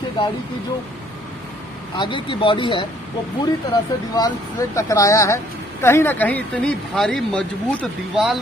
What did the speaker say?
गाड़ी की जो आगे की बॉडी है वो पूरी तरह से दीवार से टकराया है। कहीं ना कहीं इतनी भारी मजबूत दीवार।